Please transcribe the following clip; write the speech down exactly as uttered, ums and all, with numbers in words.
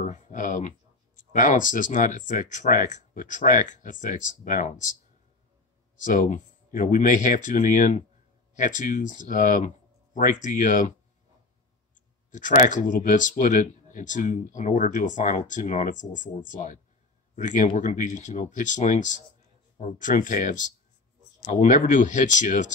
Um, balance does not affect track, but track affects balance. So, you know, we may have to, in the end, have to um, break the, uh, the track a little bit, split it into, in order to do a final tune on it for forward flight. But again, we're gonna be, you know, pitch links or trim tabs. I will never do a head shift.